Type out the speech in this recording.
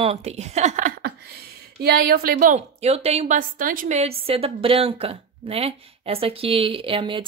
Ontem. E aí eu falei, bom, eu tenho bastante meia de seda branca, né? Essa aqui é a meia de